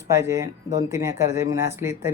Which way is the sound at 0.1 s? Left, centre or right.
Centre.